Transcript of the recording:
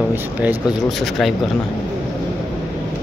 इस पेज को ज़रूर सब्सक्राइब करना।